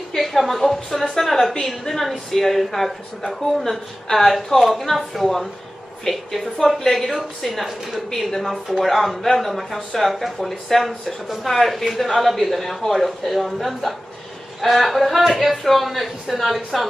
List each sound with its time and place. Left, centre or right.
0.1 s a woman's voice: centre